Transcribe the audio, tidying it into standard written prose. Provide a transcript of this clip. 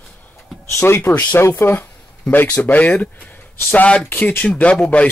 Sleeper sofa makes a bed. Side kitchen double bay.